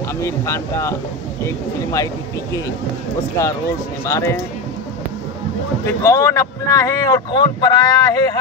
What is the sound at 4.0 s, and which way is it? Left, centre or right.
Speech, centre.